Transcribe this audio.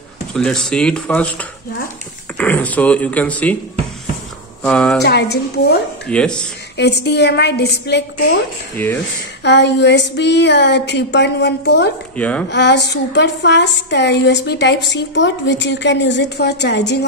So let's see it first. Yeah. So you can see charging port. Yes. HDMI display port. Yes. USB 3.1 port. Yeah. Super fast USB Type C port, which you can use it for charging.